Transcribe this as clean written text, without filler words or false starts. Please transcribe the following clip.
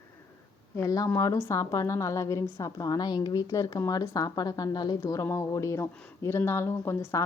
எல்லா மாடும் சாப்பாடுனா நல்லா விரும்பி சாப்பிடும். ஆனால் எங்கள் வீட்டில் இருக்க மாடு சாப்பாடை கண்டாலே தூரமாக ஓடிடும். இருந்தாலும் கொஞ்சம்.